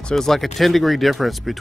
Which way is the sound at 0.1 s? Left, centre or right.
Centre.